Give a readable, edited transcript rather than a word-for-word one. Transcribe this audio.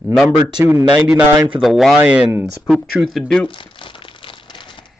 Number 299 for the Lions. Poop Truth the Dupe.